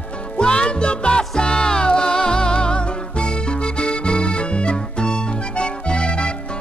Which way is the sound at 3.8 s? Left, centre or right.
Left.